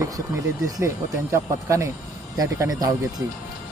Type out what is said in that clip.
निलेश दिसले व त्यांच्या पथकाने त्या ठिकाणी धाव घेतली.